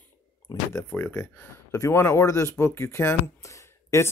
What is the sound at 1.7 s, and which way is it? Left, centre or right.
A man's voice, left.